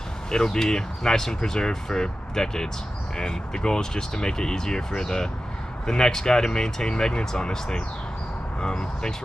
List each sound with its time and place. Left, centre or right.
0.3 s speech: centre